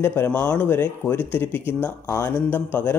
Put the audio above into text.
പരമാണു വരെ കോരിത്തരിപ്പിക്കുന്ന ആനന്ദം പകരം.